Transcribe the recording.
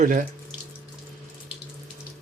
Şöyle.